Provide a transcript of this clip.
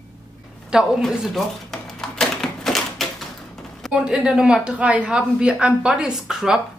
Da oben ist sie doch. Und in der Nummer 3 haben wir ein Body Scrub.